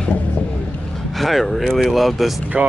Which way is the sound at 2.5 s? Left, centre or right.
Right.